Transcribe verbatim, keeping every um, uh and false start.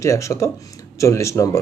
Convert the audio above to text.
একশত চল্লিশ নম্বর।